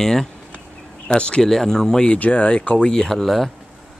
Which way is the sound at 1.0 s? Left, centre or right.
Centre.